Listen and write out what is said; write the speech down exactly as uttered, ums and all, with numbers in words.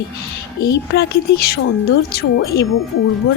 এই প্রাকৃতিক সৌন্দর্য এবং উর্বর।